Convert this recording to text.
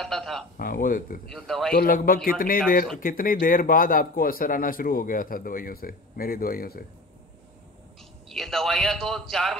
था। हाँ, वो देते थे। जो दवाई तो लगभग कितनी देर बाद आपको असर आना शुरू हो गया था दवाइयों से, मेरी दवाइयों से? ये दवाइयाँ तो 4